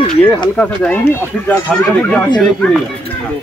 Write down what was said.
ये हल्का सा जाएंगी और फिर जाके।